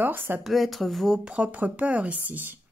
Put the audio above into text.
Alors, ça peut être vos propres peurs ici.